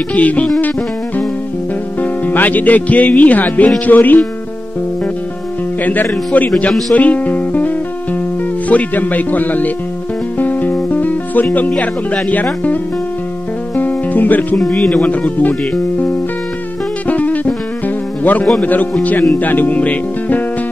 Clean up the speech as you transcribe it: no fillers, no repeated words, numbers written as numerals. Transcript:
Keewi maaje ɗe keewi ha beeli coori e nder fori ɗo jam sori fori Demba e kollalle fori ɗomɗi ara ɗomɗani yara tumbere tumbinde wontata ko duunde worgoɓe daro kurcen dande wumre.